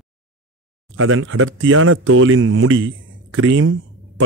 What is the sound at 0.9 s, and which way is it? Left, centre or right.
Speech, right.